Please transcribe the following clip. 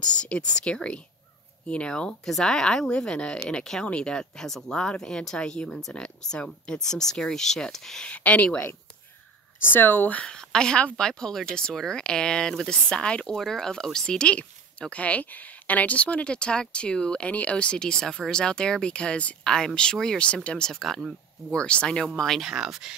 it's scary, you know, because I live in a county that has a lot of anti-humans in it. So it's some scary shit. Anyway, so I have bipolar disorder and with a side order of OCD, okay? And I just wanted to talk to any OCD sufferers out there because I'm sure your symptoms have gotten worse. I know mine have.